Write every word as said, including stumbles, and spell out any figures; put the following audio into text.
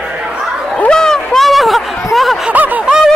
우와, 와, 와, 와, 와, 아, 아.